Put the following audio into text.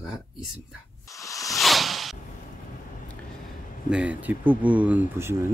있습니다. 네, 뒷부분 보시면.